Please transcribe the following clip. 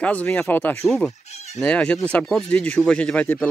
Caso venha a faltar chuva, né? A gente não sabe quantos dias de chuva a gente vai ter pela